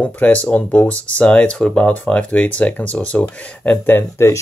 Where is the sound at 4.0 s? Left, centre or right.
Left.